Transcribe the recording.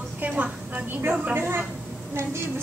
Kemah lagi. Mudah-mudahan nanti.